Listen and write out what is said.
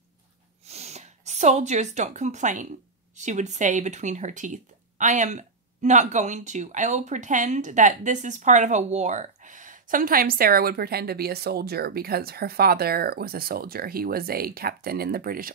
Soldiers don't complain, she would say between her teeth. I am not going to. I will pretend that this is part of a war. Sometimes Sarah would pretend to be a soldier because her father was a soldier. He was a captain in the British